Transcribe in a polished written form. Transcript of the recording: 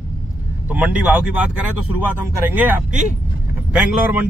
तो मंडी भाव की बात करें तो शुरुआत हम करेंगे आपकी बेंगलोर मंडी।